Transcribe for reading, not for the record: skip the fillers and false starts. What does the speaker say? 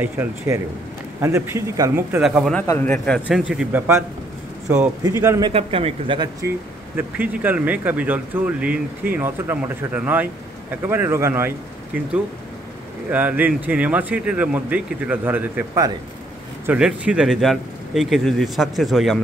I shall share you. And the physical, মুখটা দেখাবো না, কারণ এটা একটা সেন্সিটিভ ব্যাপার। সো ফিজিক্যাল মেকআপটা আমি একটু দেখাচ্ছি। The physical makeup is also lean thin, অতটা মোটাসোটা নয়, একেবারে রোগা নয়, কিন্তু লিন থিন, এমাসিয়েটেডের মধ্যেই কিছুটা ধরা যেতে পারে। So let's see the result. এই কেসে যদি সাকসেস হই আমরা।